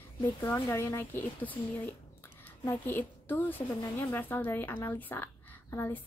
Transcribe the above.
Background dari Nike itu sendiri. Nike itu sebenarnya berasal dari analisa.